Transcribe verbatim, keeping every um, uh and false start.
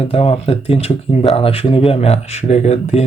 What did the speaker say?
দাম আপনার তিনশো কিংবা আড়াইশো নেবে, আমি আড়াইশো টাকা দিয়ে।